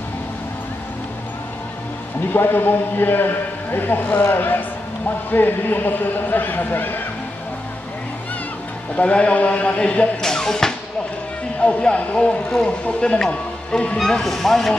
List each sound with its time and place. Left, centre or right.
2.3 s a man's voice: left
8.9 s a man's voice: left
10.2 s music: centre
11.6 s a man's voice: left
13.9 s speech: centre